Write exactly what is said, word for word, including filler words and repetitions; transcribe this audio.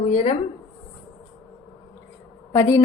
உயரம். பதினாறு.